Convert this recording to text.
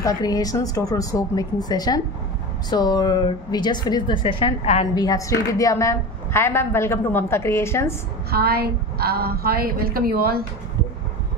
Creations total soap making session. So we just finished the session and we have Srividya ma'am. Hi ma'am, welcome to Mamta Creations. Hi, welcome you all.